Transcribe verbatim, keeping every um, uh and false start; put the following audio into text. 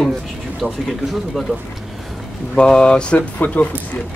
Tu t'en fais quelque chose ou pas, toi? Bah, c'est photo officielle.